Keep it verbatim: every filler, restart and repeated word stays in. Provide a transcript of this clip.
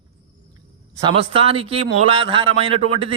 సమస్తానికి మూలాధారమైనటువంటిది.